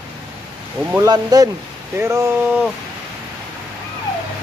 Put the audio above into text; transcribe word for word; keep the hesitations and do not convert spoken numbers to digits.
Umulan din, pero.